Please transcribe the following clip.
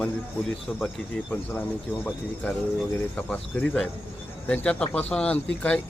संबंधित पोलीस बाकीचे पंचनामे किंवा बाकीची कारवाई वगैरे तपास करीत आहेत. त्यांच्या तपासाअंती काय?